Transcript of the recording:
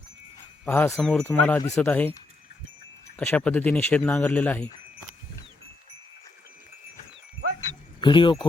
पहा, समोर तुम्हाला दिसत आहे कशा पद्धतीने शेत नांगरलेलं आहे. व्हिडिओ खूप.